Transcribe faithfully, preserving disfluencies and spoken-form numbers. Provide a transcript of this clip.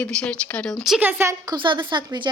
Dışarı çıkaralım. Çık Asel. Kumsalda saklayacak.